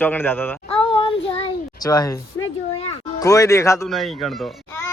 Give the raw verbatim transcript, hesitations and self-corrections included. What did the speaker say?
ચોકણ જતા હતા? આમ જોઈ. ચોહી? મેં જોયા. કોઈ દેખાતું નહીં ગણતો.